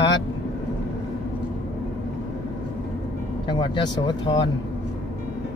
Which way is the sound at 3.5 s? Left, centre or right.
Centre.